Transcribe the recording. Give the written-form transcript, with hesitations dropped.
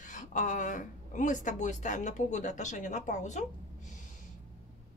Мы с тобой ставим на полгода отношения на паузу.